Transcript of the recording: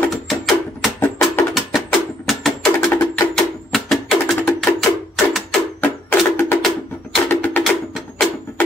(no speech)